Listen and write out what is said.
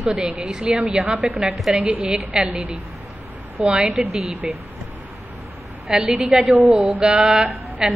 को देंगे, इसलिए हम यहाँ पे कनेक्ट करेंगे एक LED point D पे। LED का जो होगा।